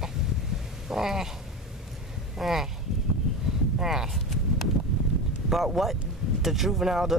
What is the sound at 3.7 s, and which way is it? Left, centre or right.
Speech, centre.